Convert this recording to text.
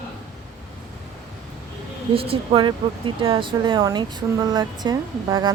বৃষ্টির পরে প্রকৃতিটা আসলে অনেক সুন্দর লাগছে। বাগান।